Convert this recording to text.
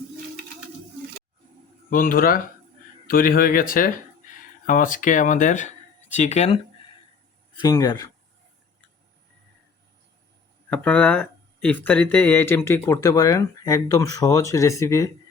বন্ধুরা, তৈরি হয়ে গেছে আজকে আমাদের চিকেন ফিঙ্গার। আপনারা ইফতারিতে এই আইটেমটি করতে পারেন, একদম সহজ রেসিপি।